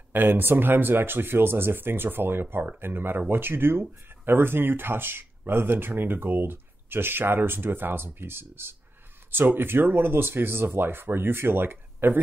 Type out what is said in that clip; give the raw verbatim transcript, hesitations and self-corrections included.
And sometimes it actually feels as if things are falling apart. And no matter what you do, everything you touch, rather than turning to gold, just shatters into a thousand pieces. So if you're in one of those phases of life where you feel like everything